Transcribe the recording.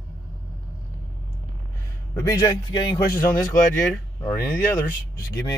But BJ, if you got any questions on this Gladiator or any of the others, just give me a